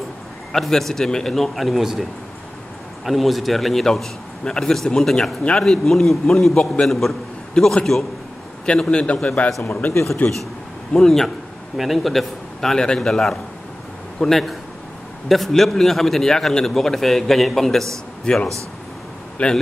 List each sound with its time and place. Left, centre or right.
0.5 s a man's voice: centre
3.1 s a man's voice: centre
10.2 s a man's voice: left
10.9 s a man's voice: centre